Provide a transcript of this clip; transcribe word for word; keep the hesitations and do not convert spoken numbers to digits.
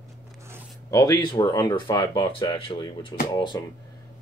All these were under five bucks actually, which was awesome.